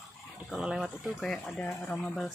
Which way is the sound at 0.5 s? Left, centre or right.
Centre.